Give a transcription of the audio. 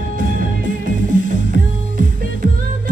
(no speech)